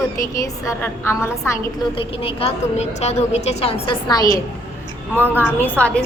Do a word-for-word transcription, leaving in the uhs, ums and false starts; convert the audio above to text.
होती की सर आम्हाला सांगितलं होतं की नाही का, तुमच्या दोघीचे चान्सेस नाही आहेत. मग आम्ही स्वाधीन.